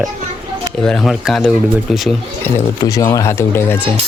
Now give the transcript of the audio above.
এবার আমার কাঁধে উঠবে টুসু। দেখো টুসু আমার হাতে উঠে গেছে।